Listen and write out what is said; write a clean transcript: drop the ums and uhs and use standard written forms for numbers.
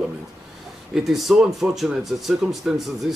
It is so unfortunate that circumstances.